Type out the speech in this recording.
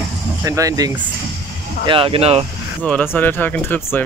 Ein Weindings. Ja, genau. So, das war der Tag in Tripsdrill.